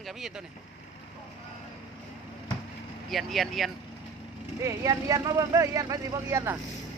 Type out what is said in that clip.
ก็มีตัวนี้ เอียน เอียน เอียน นี่เอียน เอียน มาเบิ่งเด้อ เอียน ไผสิเบิ่งเอียนน่ะ